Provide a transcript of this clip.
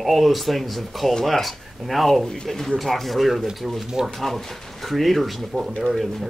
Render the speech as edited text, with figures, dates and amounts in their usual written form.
All those things have coalesced. And now, we were talking earlier that there was more comic creators in the Portland area than there